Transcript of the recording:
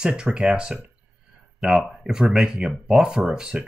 Citric acid. Now, if we're making a buffer of citric